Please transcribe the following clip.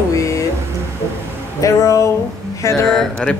With arrow, header.